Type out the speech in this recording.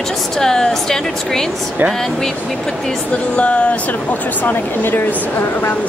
Just standard screens, and we put these little sort of ultrasonic emitters around the